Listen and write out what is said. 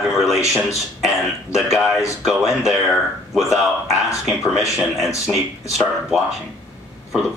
Relations, and the guys go in there without asking permission and sneak start watching for the